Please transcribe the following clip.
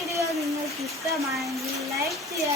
Video നിങ്ങൾക്ക് ഇഷ്ടമായെങ്കിൽ like ചെയ്യുക.